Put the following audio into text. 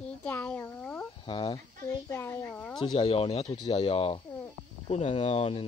指甲油。啊？指甲油。指甲油，你要涂指甲油？嗯。不能哦，你。